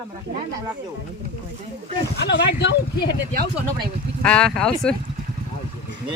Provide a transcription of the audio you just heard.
હાલો વાટ જાઉં કે નથી આવશો નબળાઈ હોય. હા, આવશું.